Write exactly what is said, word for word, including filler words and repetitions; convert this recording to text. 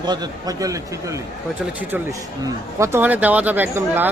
কত? পঁয়তাল্লিশ ছিচল্লিশ। পঁয়তাল্লিশ ছিচল্লিশ। কত হলে দেওয়া যাবে একদম লাস্ট?